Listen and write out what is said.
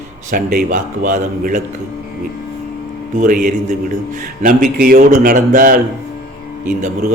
சண்டை, வாக்குவாதம், விளக்கு தூர எறிந்து விடு. நம்பிக்கையோடு நடந்தால் இந்த முருக.